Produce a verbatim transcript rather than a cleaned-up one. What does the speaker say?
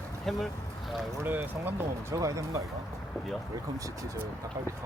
해물? 야, 원래 성남동 오면 저 가야 되는 거 아이가? 어디요? 웰컴시티 저 닭갈비탕.